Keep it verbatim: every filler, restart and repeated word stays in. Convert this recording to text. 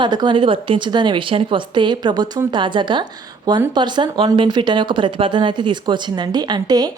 పథకం అనేది వర్తించదు అనే విషయానికి వస్తే, ప్రభుత్వం తాజాగా one person one benefit అనే ఒక ప్రతిపాదన అయితే తీసుకువచ్చిందండి. అంటే.